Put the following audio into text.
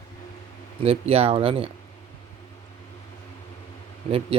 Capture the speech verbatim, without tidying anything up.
เล็บยาวแล้วเนี่ย เล็บ